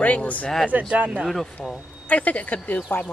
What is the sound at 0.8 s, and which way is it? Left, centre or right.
Speech, right.